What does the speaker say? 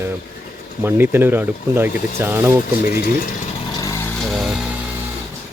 മണ്ണിൽ തന്നെ ഒരു അടുപ്പുണ്ടാക്കിയിട്ട് ചാണകമൊക്കെ മെഴുകി.